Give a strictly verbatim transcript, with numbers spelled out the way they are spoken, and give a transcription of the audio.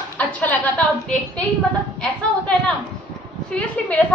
अच्छा लगा था और देखते ही मतलब ऐसा होता है ना, सीरियसली मेरे साथ।